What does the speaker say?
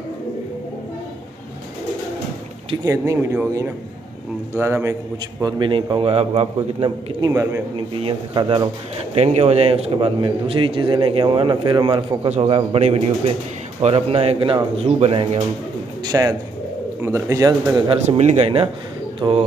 ठीक है, इतनी वीडियो होगी ना, ज़्यादा मैं कुछ बोल भी नहीं पाऊँगा। अब आपको कितनी बार मैं अपनी पिजियन दिखाता रहा हूँ। 10K हो जाए उसके बाद मैं दूसरी चीज़ें लेके आऊँगा ना, फिर हमारा फोकस होगा बड़े वीडियो पे, और अपना एक ना ज़ू बनाएंगे हम शायद, मतलब इजाज़त अगर घर से मिल गई ना तो।